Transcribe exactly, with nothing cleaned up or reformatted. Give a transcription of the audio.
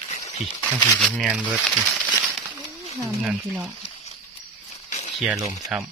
พี่ทั้งพี่ก็แมนเบิด งามแฮงพี่น้อง เคลียร์ลมซ้ำ